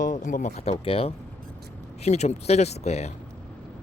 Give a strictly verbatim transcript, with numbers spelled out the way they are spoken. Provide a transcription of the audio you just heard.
한 번만 갔다 올게요. 힘이 좀 세졌을 거예요.